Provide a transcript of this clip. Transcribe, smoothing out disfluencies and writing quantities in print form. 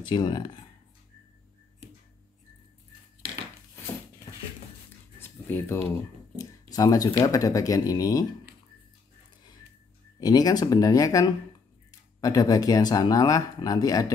Kecil. Nah, seperti itu. Sama juga pada bagian ini. Ini kan sebenarnya kan pada bagian sanalah nanti ada.